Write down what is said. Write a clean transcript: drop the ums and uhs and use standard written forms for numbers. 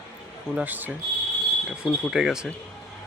ফুল আসছে, এটা ফুল ফুটে গেছে।